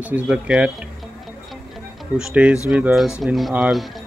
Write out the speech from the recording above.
This is the cat who stays with us in our